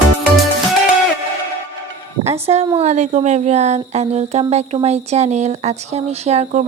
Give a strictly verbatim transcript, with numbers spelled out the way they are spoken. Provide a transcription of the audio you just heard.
আসসালামু আলাইকুম everyone and welcome back to my channel. আজকে আমি শেয়ার করব।